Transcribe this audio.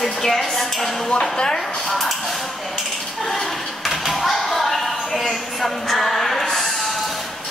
The gas and water and some drawers.